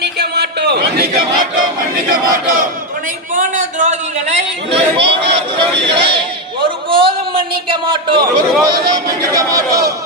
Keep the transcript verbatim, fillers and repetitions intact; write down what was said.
மன்னிக்க மாட்டோம். மன்னிக்க மாட்டோம், மன்னிக்க மாட்டோம். துணை போன துரோகிகளை துணை போன துரோகிகளை ஒருபோதும் மன்னிக்க மாட்டோம். ஒருபோதும் மன்னிக்க மாட்டோம்.